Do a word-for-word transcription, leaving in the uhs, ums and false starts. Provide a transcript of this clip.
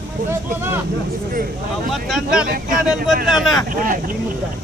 मतदान झालं, कॅनल बंद झाला.